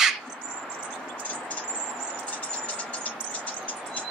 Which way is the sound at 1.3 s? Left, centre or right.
Left.